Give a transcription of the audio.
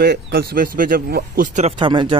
कल सुबह सुबह जब उस तरफ था मैं, जहाँ।